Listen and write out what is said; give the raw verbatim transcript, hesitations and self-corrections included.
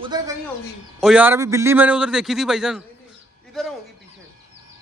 उधर कहीं होंगी। ओ यार, अभी बिल्ली मैंने उधर देखी थी भाईजान। इधर होंगी पीछे।